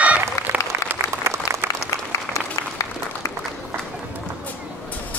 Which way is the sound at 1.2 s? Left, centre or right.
Right.